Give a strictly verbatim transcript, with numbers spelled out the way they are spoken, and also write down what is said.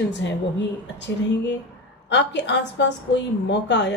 हैं वो भी अच्छे रहेंगे। आपके आसपास कोई मौका या।